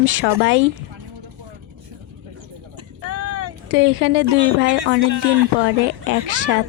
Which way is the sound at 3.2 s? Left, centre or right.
Right.